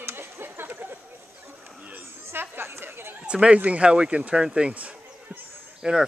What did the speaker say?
Seth got tipped. It's amazing how we can turn things in our